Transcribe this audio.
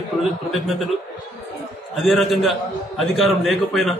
కృతజ్ఞతలు. అదే రకంగా అధికారం లేకపోయినా.